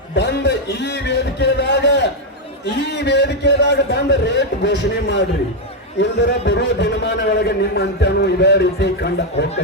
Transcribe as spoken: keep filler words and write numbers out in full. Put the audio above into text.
ಬಂದ ಈ ವೇದಿಕೆದಾಗ ಈ ವೇದಿಕೆದಾಗ ಬಂದ ರೇಟ್ ಘೋಷಣೆ ಮಾಡ್ರಿ. ಇಲ್ದರ ಬರುವ ದಿನಮಾನ ಒಳಗೆ ನಿಮ್ಮ ಅಂತ್ಯನು ಇದೇ ರೀತಿ ಕಂಡ ಹೋಗ್ತದೆ.